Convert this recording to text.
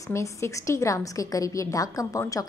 इसमें 60 ग्राम्स के करीब ये dark compound chocolate.